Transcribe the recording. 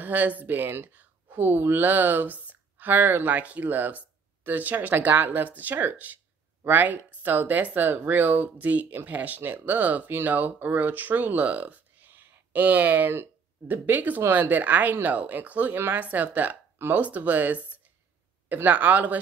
Husband who loves her like he loves the church, like God loves the church, right? So that's a real deep and passionate love, you know, a real true love. And the biggest one that I know, including myself, that most of us, if not all of us,